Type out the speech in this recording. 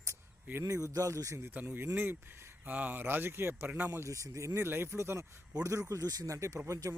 ఎన్ని యుద్ధాలు చూసింది తను, ఎన్ని రాజకీయ పరిణామాలు చూసింది, ఎన్ని లైఫ్లో తను ఒడిదుడుకులు చూసిందంటే ప్రపంచం.